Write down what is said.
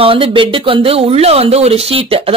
வந்து பெட்டுக்கு வந்து உள்ள வந்து ஒரு ஷீட்,